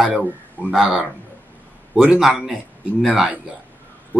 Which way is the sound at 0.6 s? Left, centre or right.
Left.